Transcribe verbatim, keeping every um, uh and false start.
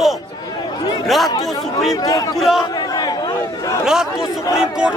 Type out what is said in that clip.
रात को supreme court खुला, रात को सुप्रीम कोर्ट।